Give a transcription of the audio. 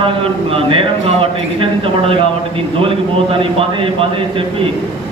నేరం కాబట్టి, నిషేధించబడ్డది కాబట్టి దీని జోలికి పోవద్దని పదే పదే చెప్పి.